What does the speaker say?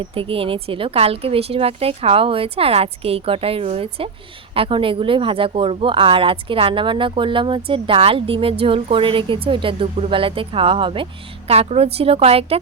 থেকে এনেছিল। কালকে বেশিরভাগটাই খাওয়া হয়েছে আর আজকে এই কটাই রয়েছে, এখন এগুলোই ভাজা করব। আর আজকে রান্নাবান্না করলাম হচ্ছে ডাল, ডিমের ঝোল করে রেখেছে, ওইটা দুপুরবেলাতে খাওয়া হবে। কাঁকরোল ছিল কয়েকটা।